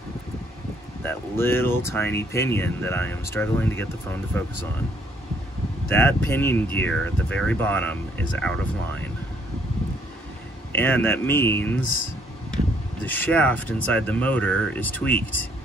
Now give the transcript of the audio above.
That little tiny pinion that I am struggling to get the phone to focus on. That pinion gear at the very bottom is out of line. And that means the shaft inside the motor is tweaked.